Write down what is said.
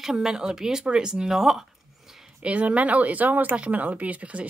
A mental abuse, but it's not. It's almost like a mental abuse because it's